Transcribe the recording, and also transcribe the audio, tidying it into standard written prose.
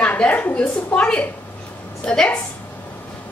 Another who will support it. So that's